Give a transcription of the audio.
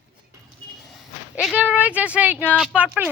এখানে রয়েছে সেই পার্পল।